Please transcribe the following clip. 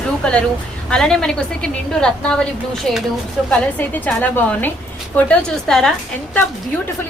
Blue colour, అలానే మనకి వస్తే నిండు రత్నావళి blue shade. So colours అయితే చాలా బాగున్నాయి. ఫోటో చూస్తారా ఎంత బ్యూటిఫుల్.